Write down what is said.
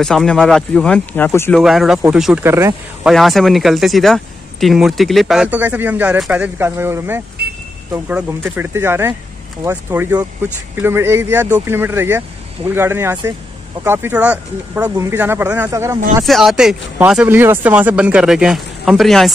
सामने हमारा राजपूत भवन, यहाँ कुछ लोग आए हैं, थोड़ा फोटो शूट कर रहे हैं। और यहाँ से हम निकलते सीधा तीन मूर्ति के लिए पैदल। तो कैसे अभी हम जा रहे हैं पैदल विकास भाई और मैं, तो थोड़ा घूमते फिरते जा रहे हैं। बस थोड़ी जो कुछ किलोमीटर, 1 या 2 किलोमीटर रह गया मुगल गार्डन यहाँ से, और काफ़ी थोड़ा थोड़ा घूम के जाना पड़ता है यहाँ से। अगर हम वहाँ से आते, वहाँ से बिल्कुल रास्ते वहाँ से बंद कर रखे हैं, हम फिर यहाँ।